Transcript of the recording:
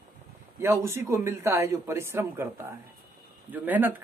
यह उसी को मिलता है जो परिश्रम करता है, जो मेहनत।